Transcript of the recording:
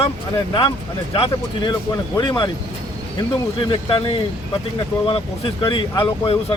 અને નામ અને જાત પૂછીને એ લોકોને ગોળી મારી હિન્દુ મુસ્લિમ એકતાની પ્રતિકને તોડવાની કોશિશ કરી. આ લોકો એવું.